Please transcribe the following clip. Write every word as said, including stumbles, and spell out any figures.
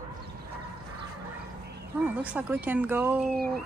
Oh, looks like we can go.